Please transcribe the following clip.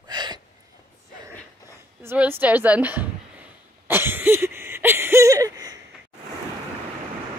This is where the stairs end.